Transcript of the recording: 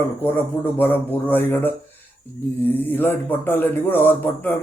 కోరాపుట్, బరంపూర్, రాయగడ ఇలాంటి పట్టణాలన్నీ కూడా 6 పట్టణాలు.